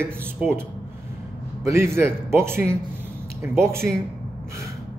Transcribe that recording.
Sport. Believe that boxing, in boxing,